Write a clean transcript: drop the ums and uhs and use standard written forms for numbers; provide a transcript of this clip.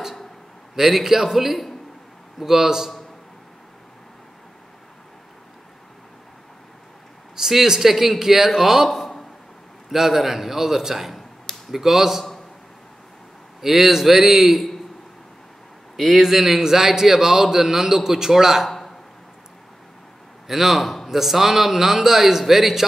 Very carefully, because she is taking care of Radharani all the time, because he is in anxiety about the Nanda Kuchoda. You know, the son of Nanda is very